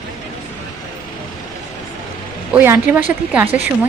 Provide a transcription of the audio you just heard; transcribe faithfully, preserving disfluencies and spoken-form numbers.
ওই আন্টির বাসা থেকে আসার সময়।